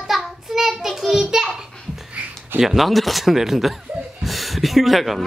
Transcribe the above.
つねって聞いて。いや、なんでつねるんだ。意味わかんない。